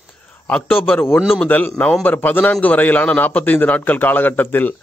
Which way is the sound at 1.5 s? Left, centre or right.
Left.